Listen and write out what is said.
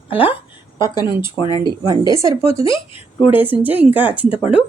అలా పక్కన ఉంచుకోనండి. 1 డే సరిపోతుంది. 2 డేస్ నుంచే ఇంకా చింతపండు.